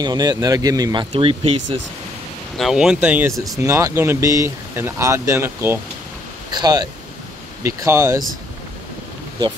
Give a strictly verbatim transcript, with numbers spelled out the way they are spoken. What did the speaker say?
On it, and that'll give me my three pieces. Now, one thing is it's not gonna be an identical cut because the